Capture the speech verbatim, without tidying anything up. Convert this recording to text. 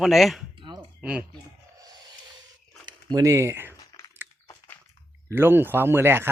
คนไหน เอา อืม มื้อนี้ ลงของมือแรกครับ